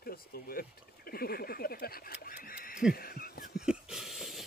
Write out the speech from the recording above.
Pistol whipped.